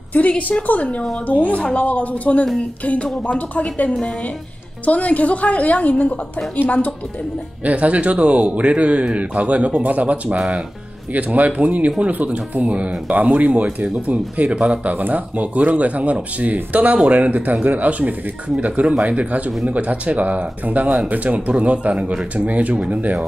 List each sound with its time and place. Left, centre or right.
0.4 s a woman's voice: left
7.6 s speech: right
15.0 s speech: right